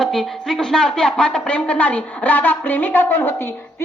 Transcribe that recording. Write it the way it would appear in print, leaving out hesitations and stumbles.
होती? श्रीकृष्णावरती अफाट प्रेम करणारी राधा प्रेमिका कोण होती?